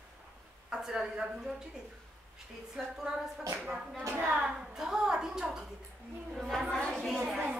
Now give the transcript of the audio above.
Ați realizat din ce au citit? Știți lectura respectivă? Da. Da, din ce au citit? Din.